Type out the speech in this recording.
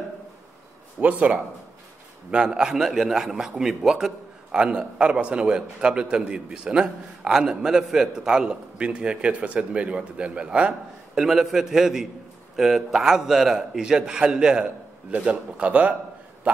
والسرعة. بمعنى إحنا لأن إحنا محكومين بوقت، عندنا 4 سنوات قبل التمديد بسنة، عندنا ملفات تتعلق بانتهاكات فساد مالي واعتداء المال العام. الملفات هذه تعذر إيجاد حل لها لدى القضاء.